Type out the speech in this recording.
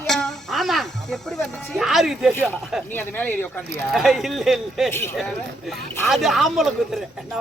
ஆமா. எப்படி வந்துச்சு? யாருக்கு தெரியும்? நீ அது மேல ஏறி உக்காந்தியா? இல்ல இல்ல இல்ல, அது ஆம்பளை குதிரை.